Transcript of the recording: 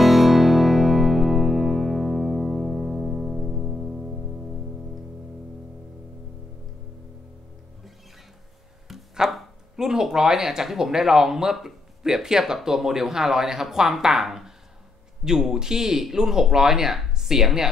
ครับรุ่น 600 เนี่ยจากที่ผมได้ลองเมื่อเปรียบเทียบกับตัวโมเดล 500 นะครับความต่าง อยู่ที่รุ่น 600 เนี่ยเสียงเนี่ย